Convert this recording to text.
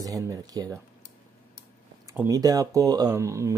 जहन में रखिएगा। उम्मीद है आपको।